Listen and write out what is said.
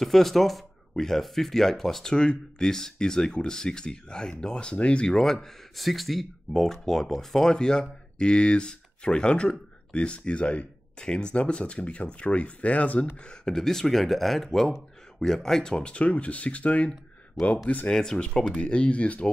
So first off, we have 58 plus 2. This is equal to 60. Hey, nice and easy, right? 60 multiplied by 5 here is 300. This is a tens number, so it's going to become 3,000. And to this we're going to add, well, we have 8 times 2, which is 16. Well, this answer is probably the easiest.